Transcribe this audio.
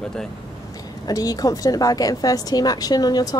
By day. And are you confident about getting first team action on your time?